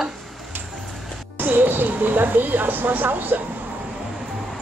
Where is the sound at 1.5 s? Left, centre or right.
Right.